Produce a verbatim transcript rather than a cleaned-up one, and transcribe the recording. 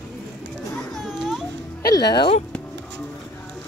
Hello.